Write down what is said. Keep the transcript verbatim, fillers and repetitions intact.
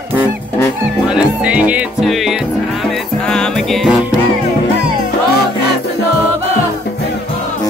Wanna sing it to you time and time again. Oh, Casanova.